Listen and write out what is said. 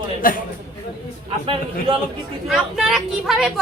আপনার হিরো আলম কি তৃতীয়? আপনারা কিভাবে?